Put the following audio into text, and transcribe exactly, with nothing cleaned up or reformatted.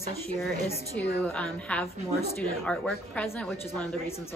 This year is to um, have more student artwork present, which is one of the reasons.